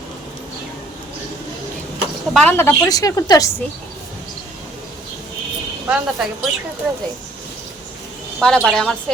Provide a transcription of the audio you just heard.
তো বারান্দাটা পরিষ্কার করতে আসছি, বারান্দাটাকে পরিষ্কার করে যাই। বারে বারে আমার।